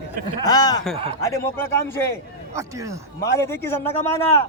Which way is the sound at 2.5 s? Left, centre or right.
Centre.